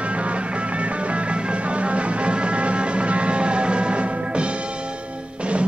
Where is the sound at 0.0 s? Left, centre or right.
Right.